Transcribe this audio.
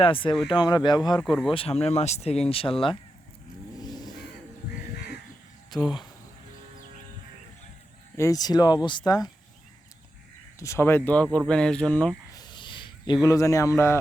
আছে, ওইটাও আমরা ব্যবহার করব সামনের মাস থেকে ইনশাল্লাহ। তো এই ছিল অবস্থা। তো সবাই দোয়া করবেন এর জন্য, এগুলো জানি আমরা।